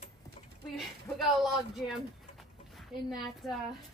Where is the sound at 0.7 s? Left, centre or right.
Centre.